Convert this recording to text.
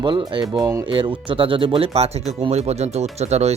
এবং এর উচ্চতা যদি বলি, পা থেকে কোমরি পর্যন্ত উচ্চতা রয়েছে।